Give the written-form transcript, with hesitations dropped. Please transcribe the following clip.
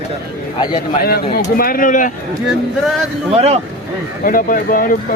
കുമാരനോട് കുമാരോ.